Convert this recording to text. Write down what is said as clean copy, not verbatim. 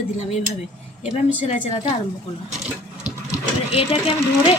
দিলাম এইভাবে। এবার আমি সেলাই চালাতে আরম্ভ করলাম। এবার এটাকে আমি ধরে।